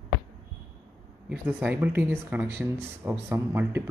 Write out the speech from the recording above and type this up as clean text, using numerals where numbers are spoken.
If the simultaneous connections of some multiple